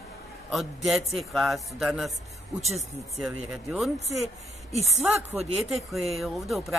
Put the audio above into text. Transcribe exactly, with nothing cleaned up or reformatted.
Od djece koja su danas učesnici ove radionice i svako dijete koje je ovdje u